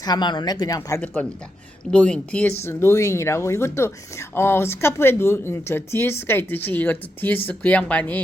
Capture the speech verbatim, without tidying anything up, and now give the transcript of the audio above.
사만 원에 그냥 받을 겁니다. 노잉, 디에스 노잉이라고 이것도 어, 스카프에 노, 저 디에스가 있듯이 이것도 디에스 그 양반이.